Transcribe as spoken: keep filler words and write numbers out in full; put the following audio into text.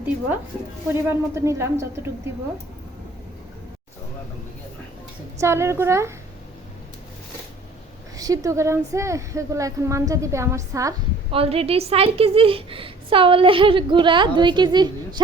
দিব পরিমাণ মতো নিলাম, যতটুকু দিব। চালের গুঁড়া সিদ্ধ করে আনছে, এগুলো এখন মাঞ্জা দিবে আমার স্যার। অলরেডি চার কেজি চাউলের গুঁড়া, দুই কেজি।